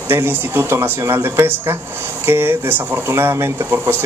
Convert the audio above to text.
Del Instituto Nacional de Pesca, que desafortunadamente por cuestiones